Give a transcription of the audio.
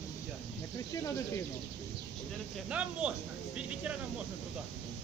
Не кричи на дитину. 4-3. Нам можно. Ветеранам можно труда.